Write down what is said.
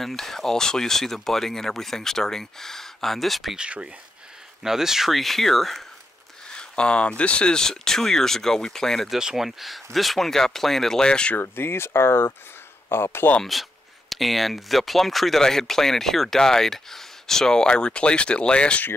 And also you see the budding and everything starting on this peach tree. Now this tree here, this is 2 years ago we planted this one. This one got planted last year. These are plums, and the plum tree that I had planted here died, so I replaced it last year.